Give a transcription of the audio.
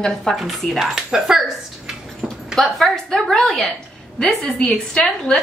Gonna fucking see that. But first, they're brilliant. This is the Xtend Lift.